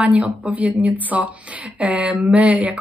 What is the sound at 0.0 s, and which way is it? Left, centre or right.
Speech, right.